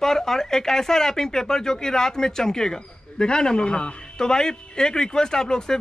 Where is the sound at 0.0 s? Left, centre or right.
Centre.